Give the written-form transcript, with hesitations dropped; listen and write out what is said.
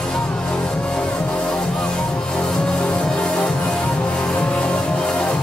(no speech)